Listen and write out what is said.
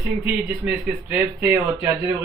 थी जिसमें इसके स्ट्रेप्स थे और चार्जर।